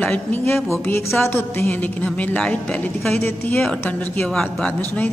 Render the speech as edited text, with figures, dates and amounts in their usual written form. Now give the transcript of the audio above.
Lightning है वो भी एक साथ होते हैं, लेकिन हमें लाइट पहले दिखाई देती है और थंडर की आवाज़ बाद में सुनाई।